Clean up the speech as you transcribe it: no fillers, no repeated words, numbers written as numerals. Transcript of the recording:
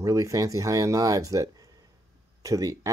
Really fancy high-end knives that to the